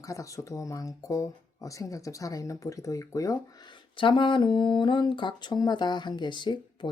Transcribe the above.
가닥수도 많고 생장점 살아있는 뿌리도 있고요. 자마눈은 각 총마다 한 개씩.